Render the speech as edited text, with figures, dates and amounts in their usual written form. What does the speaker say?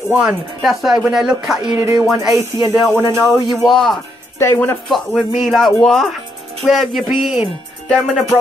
One. That's why when they look at you, they do 180 and they don't want to know who you are. They want to fuck with me like what? Where have you been? Them and the bro.